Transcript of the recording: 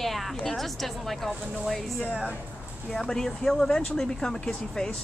Yeah, he just doesn't like all the noise. Yeah, but he'll eventually become a kissy face.